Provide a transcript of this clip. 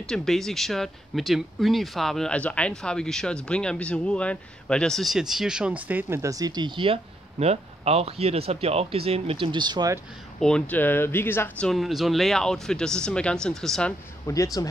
Mit dem Basic Shirt, mit dem unifarbenen, also einfarbige Shirts, bringen ein bisschen Ruhe rein, weil das ist jetzt hier schon ein Statement, das seht ihr hier, ne? Auch hier, das habt ihr auch gesehen mit dem Destroyed. Und wie gesagt, so ein Layer-Outfit, das ist immer ganz interessant. Und jetzt zum